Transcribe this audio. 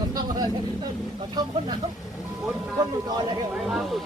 ทำอะไรเขาทำพ่นน้ำ พ่นมังกรเลย ล่าสุด